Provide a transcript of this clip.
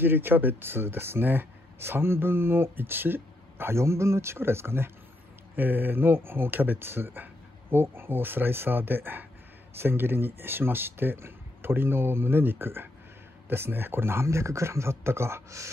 切りキャベツですね。3分の1、4分の1くらいですかね、のキャベツをスライサーで千切りにしまして、鶏の胸肉ですね。これ何百グラムだったか。